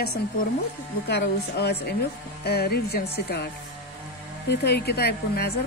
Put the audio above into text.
لیسن پوٚرمُت، وۄنۍ کرو أسۍ آز اَمیُک رِوِجن سٹارٹ۔ تُہۍ تھٲیِو کِتابہِ کُن نظر۔